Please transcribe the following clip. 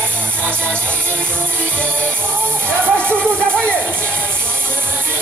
加快速度，加快点！